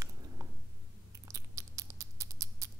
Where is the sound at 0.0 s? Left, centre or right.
Right.